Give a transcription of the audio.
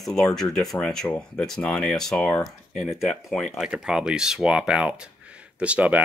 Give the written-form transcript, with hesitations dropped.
The larger differential that's non-ASR, and at that point I could probably swap out the stub.